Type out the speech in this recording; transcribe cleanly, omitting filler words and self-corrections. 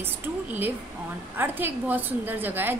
To live on. Earth एक बहुत सुंदर जगह है।